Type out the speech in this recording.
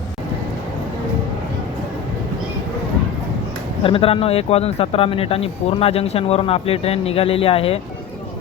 तर मित्रांनो, 1 वाजून 17 मिनिटांनी पूर्णा जंक्शनवरून आपली ट्रेन निघालेली आहे.